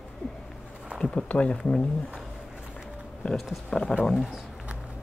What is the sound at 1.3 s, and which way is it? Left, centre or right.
Speech, left.